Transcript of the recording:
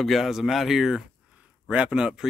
Guys, I'm out here wrapping up